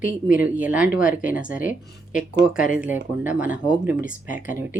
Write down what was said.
మీరు ఎలాంటి వారికైనా సరే ఎక్కువ ఖరీదు లేకుండా మన home remedies pack అనేవి.